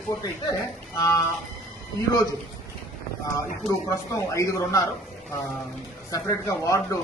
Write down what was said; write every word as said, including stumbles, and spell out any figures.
Report అయితే ఆ, ఈరోజు ఆ, ఇప్పుడు ప్రస్తుతం ఐదుగురు ఉన్నారు. సెపరేట్ గా వార్డు.